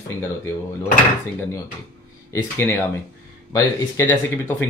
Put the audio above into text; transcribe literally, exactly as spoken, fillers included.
Finger होती है वो, lower Chinese finger नहीं होती इसके निगाह में। भाई इसके जैसे कि भी तो।